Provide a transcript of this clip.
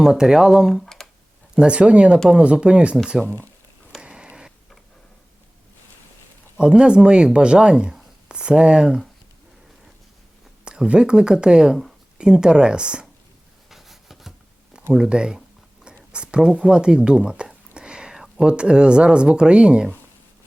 Матеріалом. На сьогодні я, напевно, зупинюсь на цьому. Одне з моїх бажань – це викликати інтерес у людей, спровокувати їх думати. От зараз в Україні